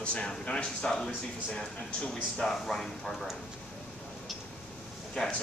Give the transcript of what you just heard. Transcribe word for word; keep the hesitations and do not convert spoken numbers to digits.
Sound. We don't actually start listening for sound until we start running the program. Okay, so.